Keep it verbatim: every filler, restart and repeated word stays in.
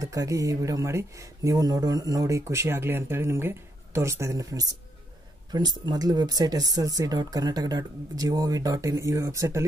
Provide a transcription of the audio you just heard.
ಅದಕ್ಕಾಗಿ ಈ ವಿಡಿಯೋ ಮಾಡಿ ನೀವು ನೋಡೋಣ ನೋಡಿ ಖುಷಿ ಆಗಲಿ ಅಂತೇಳಿ ನಿಮಗೆ ತೋರಿಸ್ತಾ ಇದ್ದೀನಿ ಫ್ರೆಂಡ್ಸ್. ಫ್ರೆಂಡ್ಸ್, ಮೊದಲು website S S L C dot Karnataka dot G O V dot in ಈ ವೆಬ್ಸೈಟಲ್ಲಿ.